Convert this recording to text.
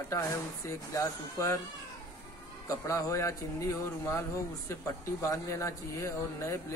है उससे एक गिलास ऊपर कपड़ा हो या चिंदी हो, रुमाल हो, उससे पट्टी बांध लेना चाहिए और नए।